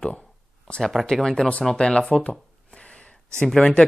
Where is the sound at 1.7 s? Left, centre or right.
Centre.